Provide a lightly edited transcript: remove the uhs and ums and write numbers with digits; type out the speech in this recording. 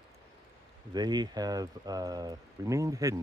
They have remained hidden.